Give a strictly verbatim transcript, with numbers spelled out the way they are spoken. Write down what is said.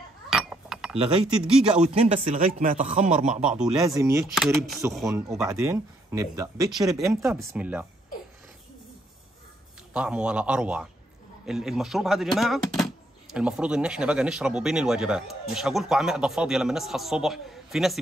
لغاية دقيقة أو اتنين بس لغاية ما يتخمر مع بعضه، لازم يتشرب سخن. وبعدين نبدأ. بيتشرب إمتى؟ بسم الله. طعمه ولا أروع. المشروب هذا يا جماعة المفروض ان إحنا بقى نشربه بين الوجبات، مش هقول لكم على معده فاضية لما نصحى الصبح. في ناس.